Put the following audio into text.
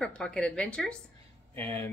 For Pocket Adventures. And